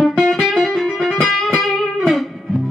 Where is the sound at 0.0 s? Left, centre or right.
Centre.